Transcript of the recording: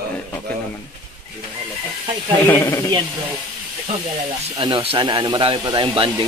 Okay naman. Kaya yan, bro. Huwag alala. Ano, sana ano, marami pa tayong bonding.